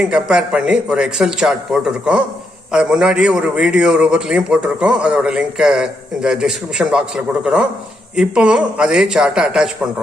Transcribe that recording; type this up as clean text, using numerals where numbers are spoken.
Compare பண்ணி ஒரு XL chart போட்டிருக்கோம். அது முன்னாடியே ஒரு வீடியோ ரூபத்துலையும் போட்டிருக்கோம். அதோட லிங்கை இந்த டிஸ்கிரிப்ஷன் பாக்ஸில் கொடுக்குறோம். இப்போவும் அதே சார்ட்டை அட்டாச் பண்ணுறோம்.